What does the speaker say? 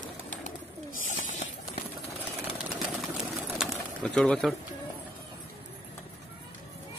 छोड़ छोड़।